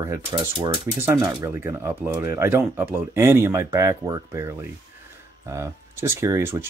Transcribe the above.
Overhead press work, because I'm not really going to upload it. I don't upload any of my back work, barely. Just curious what